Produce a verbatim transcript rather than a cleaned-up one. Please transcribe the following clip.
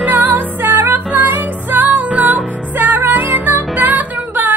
No, Sarah flying solo, Sarah in the bathroom by.